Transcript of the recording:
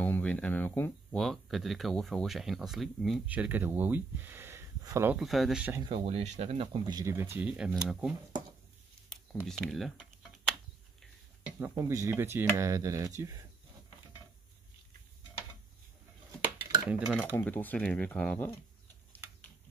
هو مبين أمامكم، وكذلك فهو شاحن أصلي من شركة هواوي. فالعطل فهذا الشاحن فهو لا يشتغل. نقوم بتجربته أمامكم. بسم الله. نقوم بتجربته مع هذا الهاتف. عندما نقوم بتوصيله بالكهرباء.